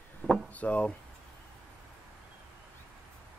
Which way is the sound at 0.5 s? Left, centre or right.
Centre.